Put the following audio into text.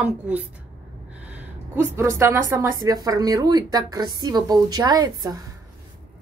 Куст. Куст просто она сама себя формирует, так красиво получается.